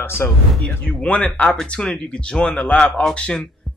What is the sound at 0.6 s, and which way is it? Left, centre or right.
Speech, left.